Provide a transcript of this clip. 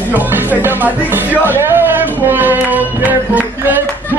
Se llama adicción. Tiempo, tiempo, tiempo.